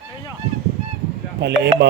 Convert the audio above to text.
പല.